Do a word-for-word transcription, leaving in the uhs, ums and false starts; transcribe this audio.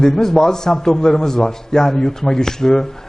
Dediğimiz bazı semptomlarımız var. Yani yutma güçlüğü,